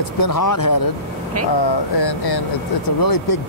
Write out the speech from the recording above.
It's been hot-headed, and it's a really big